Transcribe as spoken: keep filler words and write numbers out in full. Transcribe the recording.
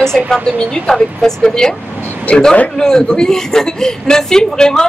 cinquante-deux minutes avec presque rien. Et donc le, oui, le film vraiment.